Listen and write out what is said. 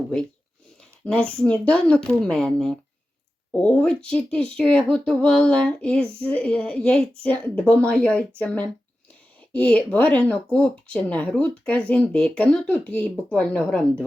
На сніданок у мене овочі, ті, що я готувала із двома яйцями, і варено копчена грудка з індика. Ну, тут їй буквально грам.